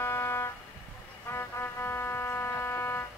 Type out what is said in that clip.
(no speech)